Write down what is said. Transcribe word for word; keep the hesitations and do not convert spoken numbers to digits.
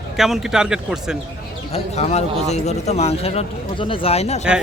কেমন কি টার্গেট করছেন? ভাই, খামার উপযোগী গরু তো মাংসের ওজনে যায় না। হ্যাঁ।